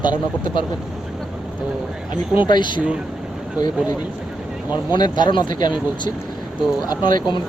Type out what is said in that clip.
ধারণা করতে পারবেন? তো আমি কোনোটাই শিওর হয়ে বলিনি, আমার মনের ধারণা থেকে আমি বলছি। তো আপনারাই কমেন্ট।